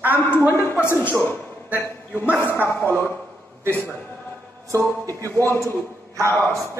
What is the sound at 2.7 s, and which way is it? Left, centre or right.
Speech, left.